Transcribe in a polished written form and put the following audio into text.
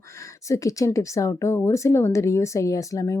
So kitchen tips ஆகட்டும், ஒரு சில வந்து ரீயூஸ் ஐடியாஸ் எல்லாமே.